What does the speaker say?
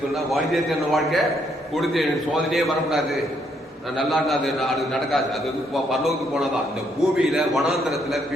சொன்னா வாழ்ந்தே தேர்ந்த வாழ்க்கை கொடுத்து எனக்கு சோதனையே வரக்கூடாது, நான் நல்லா இருந்தா அது நடக்காது. அது வந்து பரலோகத்துக்கு போனாதான். இந்த பூமியில வனாந்தரத்துல.